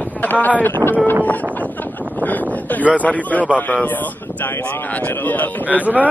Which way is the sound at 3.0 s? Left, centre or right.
Left.